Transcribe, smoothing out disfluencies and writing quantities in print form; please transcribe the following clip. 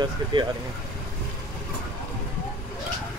की तैयारियाँ।